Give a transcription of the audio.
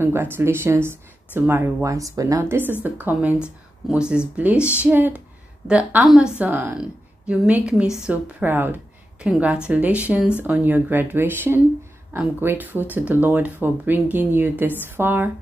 Congratulations to Mary Wiseborn. Now, this is the comment Moses Bliss shared. The Amazon, you make me so proud. Congratulations on your graduation. I'm grateful to the Lord for bringing you this far.